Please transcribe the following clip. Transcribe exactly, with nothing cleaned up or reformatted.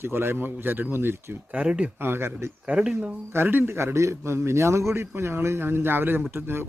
കൊലായ്മ ചേട്ടൻ വന്നിരിക്കും. കരടിയോ? ആ, കരടി. കരടി ഉണ്ടോ? കരടി ഉണ്ട്. കരടി ഇപ്പം മിനിയാന്നും കൂടി ഇപ്പം ഞങ്ങൾ ഞാൻ രാവിലെ ഞാൻ മുറ്റത്ത്.